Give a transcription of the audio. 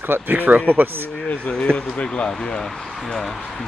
Quite big for a horse. He is a big lad, yeah.